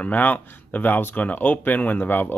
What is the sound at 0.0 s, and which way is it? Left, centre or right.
Speech, left.